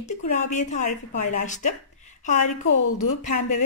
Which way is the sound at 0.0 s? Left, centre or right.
Centre.